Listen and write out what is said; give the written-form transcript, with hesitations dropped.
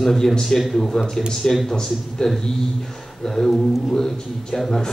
XIXe siècle et au XXe siècle, dans cette Italie qui a mal